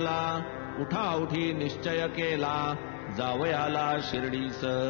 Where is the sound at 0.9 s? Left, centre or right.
Centre.